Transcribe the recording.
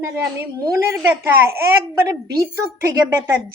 আমি মনের ব্যথা, একবারে ভিতর থেকে ব্যথা।